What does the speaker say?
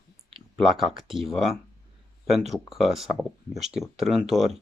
Placă activă, pentru că, sau, eu știu, trânturi.